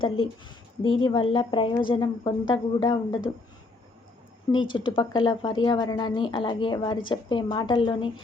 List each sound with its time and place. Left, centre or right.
0.8 s a woman's voice: centre
4.5 s a woman's voice: centre